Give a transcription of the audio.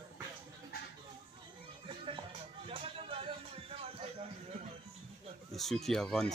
Et ceux qui avant.